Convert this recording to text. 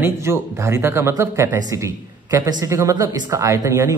जो धारिता का मतलब कैपेसिटी, कैपेसिटी का मतलब इसका आयतन यानी।